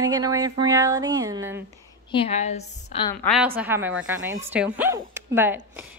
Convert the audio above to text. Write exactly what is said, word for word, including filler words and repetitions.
Of getting away from reality, and then he has, um, I also have my workout nights too, but.